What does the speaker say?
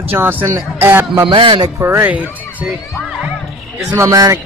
Johnson at Mamaroneck Parade. See, this is Mamaroneck.